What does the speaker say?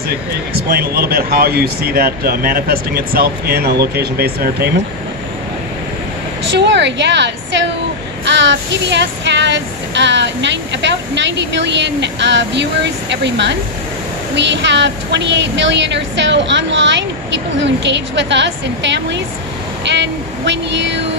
Explain a little bit how you see that manifesting itself in a location-based entertainment? Sure, yeah. So PBS has about 90 million viewers every month. We have 28 million or so online, people who engage with us and families. And when you